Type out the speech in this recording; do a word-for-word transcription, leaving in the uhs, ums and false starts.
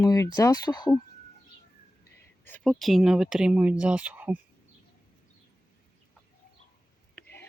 Засуху, спокійно витримують засуху.